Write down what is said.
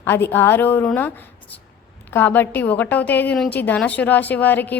అది ఆరో రుణ. కాబట్టి 1వ తేదీ నుంచి ధనుస్సు రాశి వారికి.